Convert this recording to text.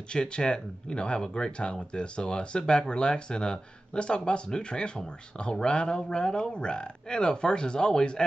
Chit chat and, you know, have a great time with this. So sit back, relax, and let's talk about some new Transformers. All right, all right, all right. And up first, as always,